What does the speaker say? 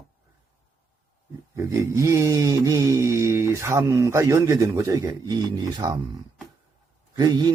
여기 2, 2, 3가 연결되는 거죠. 이게 2, 2, 3. 그래서 2,